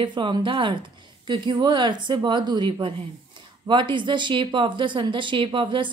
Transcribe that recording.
From the earth, क्योंकि वो अर्थ से बहुत दूरी पर हैं। What is the shape of the sun? The shape of the